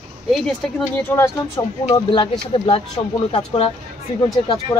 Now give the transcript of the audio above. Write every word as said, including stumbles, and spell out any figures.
এই ড্রেসটা কিন্তু নিয়ে চলে আসলাম, সম্পূর্ণ ব্ল্যাকের সাথে ব্ল্যাক সম্পূর্ণ কাজ করা, সিকোয়েন্সের কাজ করা।